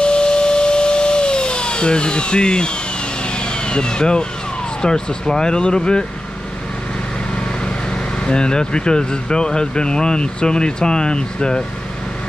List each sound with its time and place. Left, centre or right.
0.0 s tools: left
3.3 s vehicle: left
4.8 s speech: centre
7.3 s speech: left